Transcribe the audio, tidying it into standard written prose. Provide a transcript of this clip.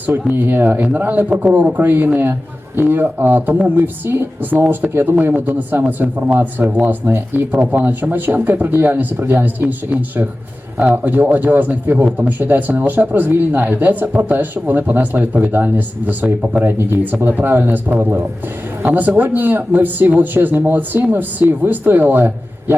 Присутній є генеральний прокурор України, і тому ми всі, знову ж таки, я думаю, йому донесемо цю інформацію, власне, і про пана Чумаченка, і про діяльність інших одіозних фігур, тому що йдеться не лише про звільнення, а йдеться про те, щоб вони понесли відповідальність за свої попередні дії. Це буде правильно і справедливо. А на сьогодні ми всі величезні молодці, ми всі вистояли.